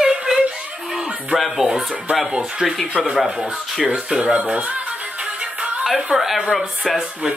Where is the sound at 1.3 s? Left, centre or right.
Centre.